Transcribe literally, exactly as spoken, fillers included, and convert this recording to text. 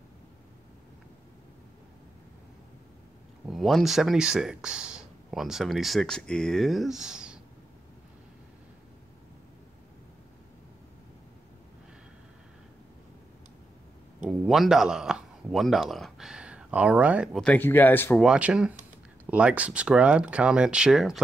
one seventy-six. one seventy-six is one dollar. one dollar. All right. Well, thank you guys for watching. Like, subscribe, comment, share.